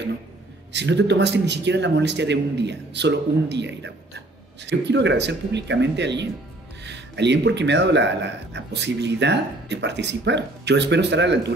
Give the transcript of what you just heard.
Si no te tomaste ni siquiera la molestia de un día, solo un día ir a votar. Yo quiero agradecer públicamente a alguien porque me ha dado la posibilidad de participar. Yo espero estar a la altura.